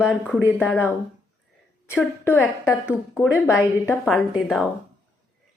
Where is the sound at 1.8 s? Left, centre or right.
Centre.